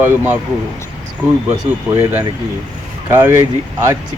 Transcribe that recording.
మాకు school bus పోయేదానికి college arch.